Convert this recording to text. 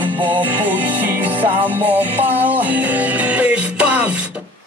Bo půjčí samopal, piv paf.